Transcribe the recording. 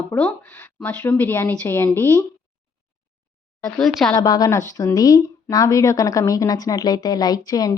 అప్పుడు మష్రూమ్ బిర్యానీ చేయండి, నాకు చాలా బాగా నచ్చుతుంది. నా వీడియో కనుక మీకు నచ్చినట్లయితే లైక్ చేయండి.